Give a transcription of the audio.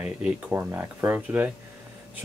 8-core Mac Pro today.